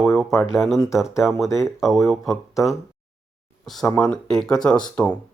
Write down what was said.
अवयव पाडल्यानंतर त्यामध्ये अवयव फक्त समान एकच असतो.